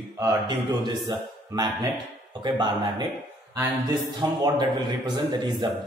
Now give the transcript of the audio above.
due to this magnet, okay, bar magnet. And this thumb, what that will represent, that is the